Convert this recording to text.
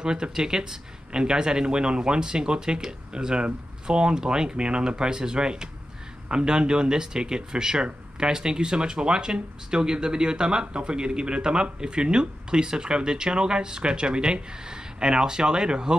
Worth of tickets. And guys, I didn't win on one single ticket. It was a full-on blank, man, on The Price is Right. I'm done doing this ticket for sure. Guys, thank you so much for watching. Still give the video a thumb up. Don't forget to give it a thumb up. If you're new, please subscribe to the channel, guys. Scratch every day. And I'll see y'all later.